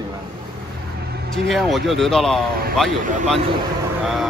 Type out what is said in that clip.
你们。今天我就得到了网友的帮助。